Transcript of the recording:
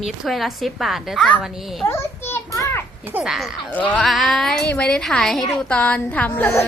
มีถ้วยละ10 บาทเด้อจ้าวันนี้ พิซซ่าโอ้ยไม่ได้ถ่ายให้ดูตอนทำเล